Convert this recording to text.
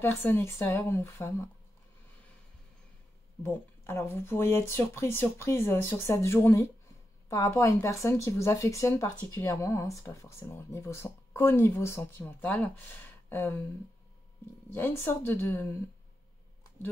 Personne extérieure, homme ou femme. Bon, alors vous pourriez être surpris, surprise sur cette journée par rapport à une personne qui vous affectionne particulièrement, hein, c'est pas forcément qu'au niveau sentimental. Il y a une sorte de